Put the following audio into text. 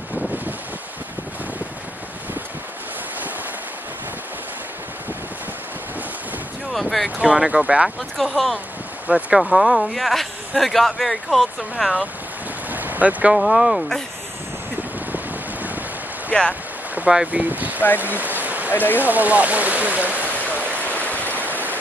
Too, I'm very cold. Do you want to go back? Let's go home. Let's go home. Yeah, I got very cold somehow. Let's go home. Yeah. Goodbye, beach. Bye, beach. I know you have a lot more to give us.